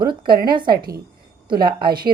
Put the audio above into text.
करण्यासाठी तुला आशीर्वाद.